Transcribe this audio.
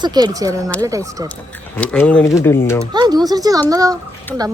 ഒക്കെ അടിച്ചായിരുന്നു, നല്ല ടേസ്റ്റ് ആയിരുന്നു. എനിക്ക് കിട്ടിയില്ലല്ലോ. ആ ജ്യൂസ് അടിച്ച് തന്നതോ? ഉണ്ടോ?